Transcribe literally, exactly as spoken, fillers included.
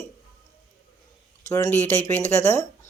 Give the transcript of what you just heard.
చూడండి, హీట్ అయిపోయింది కదా.